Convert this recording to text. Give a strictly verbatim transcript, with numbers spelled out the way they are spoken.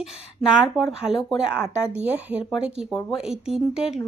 নেওয়ার পর ভালো করে আটা দিয়ে এরপরে কি করব, এই তিনটে।